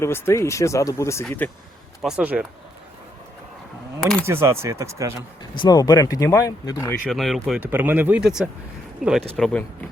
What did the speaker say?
Привезти, і ще ззаду буде сидіти пасажир. Монетизація, так скажемо. Знову беремо, піднімаємо. Не думаю, що одною рукою тепер в мене вийде це. Ну, давайте спробуємо.